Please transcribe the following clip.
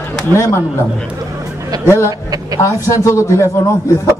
Ναι, μανούλα μου. Έλα, άφησε ανοιχτό το τηλέφωνο, γιατί θα